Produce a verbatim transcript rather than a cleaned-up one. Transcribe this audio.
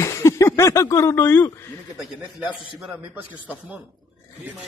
Ημέρα κορονοϊού. Είναι και τα γενέθλιά σου σήμερα, μη πας και στο σταθμό.